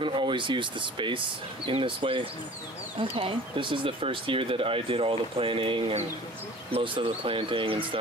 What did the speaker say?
I haven't always used the space in this way. Okay. This is the first year that I did all the planning and most of the planting.